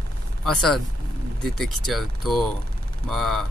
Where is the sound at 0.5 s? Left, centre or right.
Centre.